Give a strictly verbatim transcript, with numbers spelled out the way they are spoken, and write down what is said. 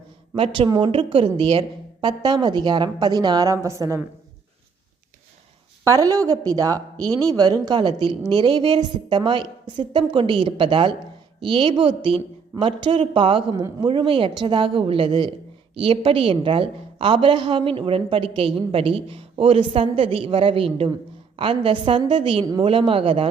மற்றும் ஒன்று கொரிந்தியர் பத்தாம் அதிகாரம் பதினாறாம் வசனம். பரலோக பிதா இனி வருங்காலத்தில் நிறைவேற சித்தமாய் சித்தம் கொண்டு இருப்பதால் ஏபோத்தின் மற்றொரு பாகமும் முழுமையற்றதாக உள்ளது. எப்படியென்றால், ஆபிரகாமின் உடன்படிக்கையின்படி ஒரு சந்ததி வரவேண்டும். அந்த சந்ததியின் மூலமாக தான்.